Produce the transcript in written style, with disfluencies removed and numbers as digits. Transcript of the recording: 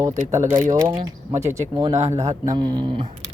Talaga yung mache-check muna lahat ng.